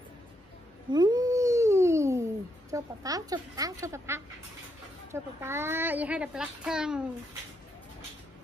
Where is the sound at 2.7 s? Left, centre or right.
Centre.